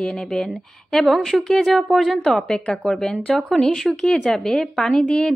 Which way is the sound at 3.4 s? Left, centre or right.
Centre.